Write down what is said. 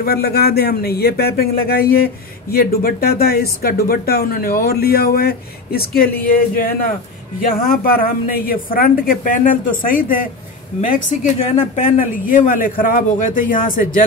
लगा दें। हमने ये पैपिंग लगाई है, ये दुपट्टा था, इसका दुपट्टा उन्होंने और लिया हुआ है। इसके लिए जो है ना यहाँ पर हमने ये फ्रंट के पैनल तो सही थे, मैक्सी के जो है ना पैनल ये वाले ख़राब हो गए थे, यहाँ से जल।